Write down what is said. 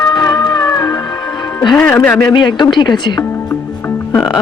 হ্যাঁ, আমি আমি আমি একদম ঠিক আছি।